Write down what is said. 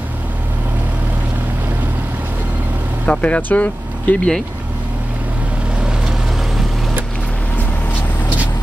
Température qui est bien.